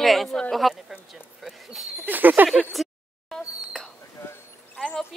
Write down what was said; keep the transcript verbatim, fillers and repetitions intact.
I hope you.